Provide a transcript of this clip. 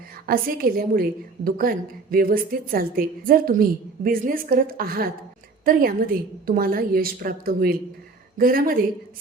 असे केल्यामुळे दुकान व्यवस्थित चालते. जर तुम्ही बिझनेस करत आहात तर यामध्ये तुम्हाला यश प्राप्त होईल. घरामध्ये.